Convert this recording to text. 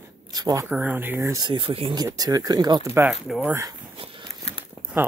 Let's walk around here and see if we can get to it. Couldn't go out the back door. Oh,